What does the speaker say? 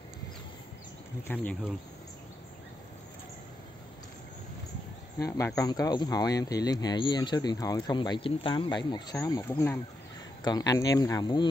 Cây cam vàng hường. Đó, bà con có ủng hộ em thì liên hệ với em số điện thoại 0798 716 145. Còn anh em nào muốn